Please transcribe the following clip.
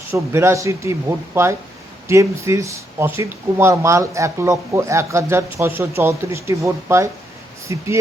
882টি vote পায়। টিএমসির অসিত কুমার মাল 1,01,634টি ভোট পায়।